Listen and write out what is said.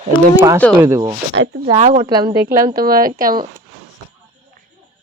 একদম পাস করে দেবো। একটু রাগ উঠলাম, দেখলাম তোমার কেমন।